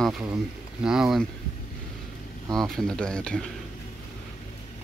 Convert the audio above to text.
Half of them now and half in a day or two.